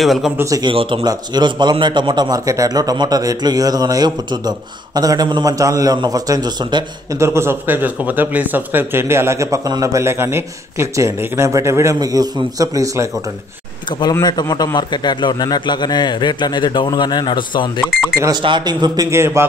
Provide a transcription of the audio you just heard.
Welcome to CK Gowtham Vlogs. ఈరోజు Palamaner tomato market యార్డ్లో tomato రేట్లు ఏ విధంగా ఉన్నాయో ఇప్పుడు చూద్దాం. అందుకంటే ముందు మన ఛానల్లో ఉన్న ఫస్ట్ టైం చూస్తుంటే ఇంతవరకు సబ్స్క్రైబ్ చేసుకోకపోతే ప్లీజ్ సబ్స్క్రైబ్ చేయండి. అలాగే పక్కన ఉన్న బెల్ ఐకాన్ని క్లిక్ చేయండి. ఇక నేను పెట్టే వీడియో మీకు యూస్ఫుల్ ఉంటే ప్లీజ్ లైక్ కొట్టండి. ఇక పలమనేరు టమోటా మార్కెట్ యార్డ్లో నిన్నట్లాగానే రేట్లు అనేది డౌన్గానే నడుస్తూ ఉంది. ఇక్కడ starting 15 KG box.